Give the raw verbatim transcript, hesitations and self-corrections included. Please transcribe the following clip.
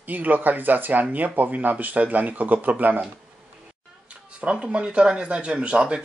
Ich lokalizacja nie powinna być tutaj dla nikogo problemem. Z frontu monitora nie znajdziemy żadnych.